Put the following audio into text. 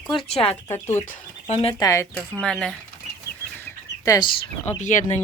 Курчатка тут, пам'ятаєте, в мене теж об'єднані.